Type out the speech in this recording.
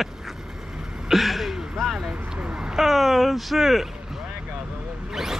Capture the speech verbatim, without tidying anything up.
I didn't even buy that thing. Oh shit. Brian got